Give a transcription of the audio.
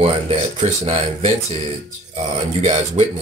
One that Chris and I invented, and you guys witnessed.